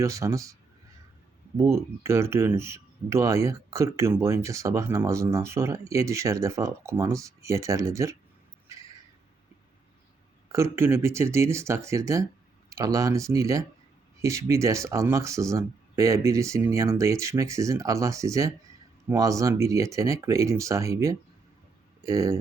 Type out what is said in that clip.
Diyorsanız bu gördüğünüz duayı 40 gün boyunca sabah namazından sonra 7'şer defa okumanız yeterlidir. 40 günü bitirdiğiniz takdirde Allah'ın izniyle hiçbir ders almaksızın veya birisinin yanında yetişmeksizin Allah size muazzam bir yetenek ve ilim sahibi.